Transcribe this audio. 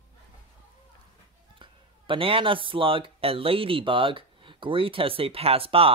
Banana Slug and Ladybug greet as they pass by.